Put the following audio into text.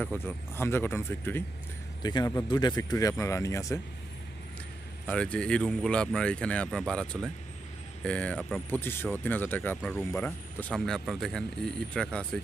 Hamza cotton factory. তো এখানে আপনার দুইটা ফ্যাক্টরি আপনার রানিং আছে। আর এই যে এই রুমগুলো আপনার এখানে আপনার ভাড়া চলে আপনার 2500-3000 টাকা আপনার রুম ভাড়া। তো সামনে আপনার দেখেন ইট রাখা আছে।